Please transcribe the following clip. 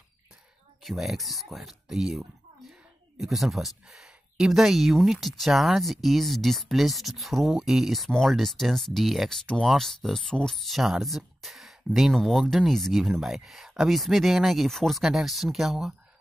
Q by x square. तो ये equation first. If the unit charge is displaced through a small distance dx towards the source charge, then work done is given by। अब इसमें देखना है कि force का direction क्या होगा।